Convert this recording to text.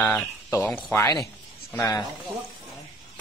Tổ ong khoái này, xong là.